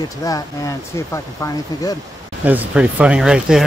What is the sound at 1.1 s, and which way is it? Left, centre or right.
Speech, centre.